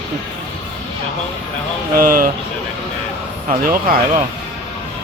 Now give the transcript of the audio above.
แล้วห้อง เออ ถามที่เขาขายเปล่า